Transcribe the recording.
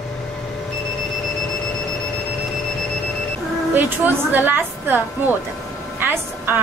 We choose the last mode, SR.